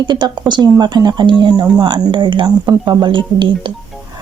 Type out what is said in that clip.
Nakita ko kasi yung makina kanina na umaandar lang pagpabalik ko dito.